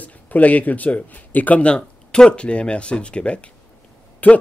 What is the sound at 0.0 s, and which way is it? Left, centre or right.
Speech, left.